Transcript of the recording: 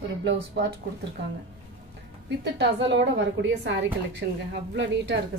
ஒரு blouse part கொடுத்துருக்காங்க. With டசலோட வரக்கூடிய சாரீ கலெக்ஷனுங்க. அவ்வளோ நீட்டாக இருக்குது.